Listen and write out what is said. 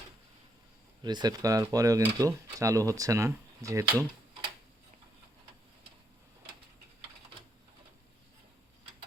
Reset করার পরেও কিন্তু চালু হচ্ছে না যেহেতু।